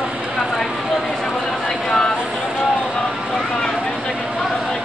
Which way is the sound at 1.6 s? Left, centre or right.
Centre.